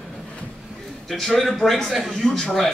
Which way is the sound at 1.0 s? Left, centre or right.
Centre.